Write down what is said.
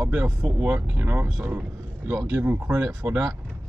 A bit of footwork, you know, so you got to give him credit for that.